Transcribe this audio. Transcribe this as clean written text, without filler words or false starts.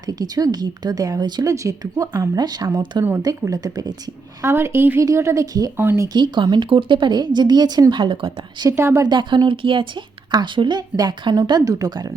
কিছু গিফটও দেওয়া হয়েছিল, যেটুকু আমরা সামর্থ্যর মধ্যে কুলাতে পেরেছি। আবার এই ভিডিওটা দেখে অনেকেই কমেন্ট করতে পারে যে দিয়েছেন ভালো কথা, সেটা আবার দেখানোর কি আছে? আসলে দেখানোটা দুটো কারণ।